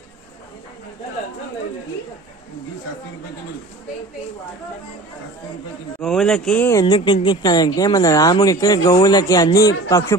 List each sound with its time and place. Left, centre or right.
5.9 s speech: centre